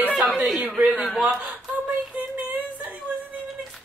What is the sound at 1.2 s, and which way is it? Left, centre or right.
Speech, right.